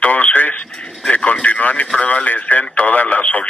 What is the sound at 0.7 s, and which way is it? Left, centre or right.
Speech, left.